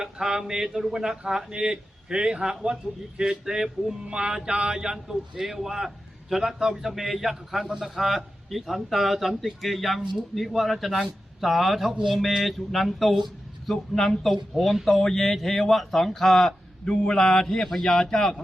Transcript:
คาเม ตรุวนคาเน เคหะวัตถุหิ เขตเต ภุมมา จายันตุ เทวา ชะลัทธวิสเม ยักขคันธัพพนาคา ติฏฐันตา สันติเก ยัง มุนิวะระวะจะนัง สาธโว เม สุณันตุ สุณันตุ โภนโต เย เทวะสังฆา ดูราเทพยาเจ้าทั้ง